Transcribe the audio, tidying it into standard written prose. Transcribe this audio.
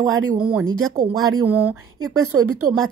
Wá rí wọn, wọn ò ní jẹ́ kó wá rí wọn. Wípé so ibi tó bá.